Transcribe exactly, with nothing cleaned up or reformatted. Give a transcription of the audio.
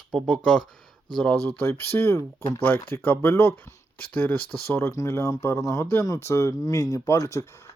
По боках зразу Type-C, в комплекті кабельок чотириста сорок міліампер на годину. Це міні-пальчик.